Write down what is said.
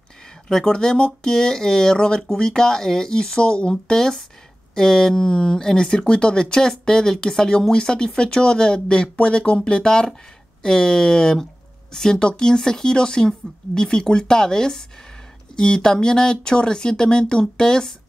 Recordemos que Robert Kubica hizo un test en el circuito de Cheste, del que salió muy satisfecho después de completar 115 giros sin dificultades. Y también ha hecho recientemente un test.